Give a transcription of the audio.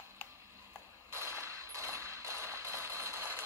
(no speech)